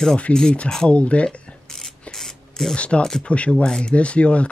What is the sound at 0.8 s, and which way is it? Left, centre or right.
Speech, left.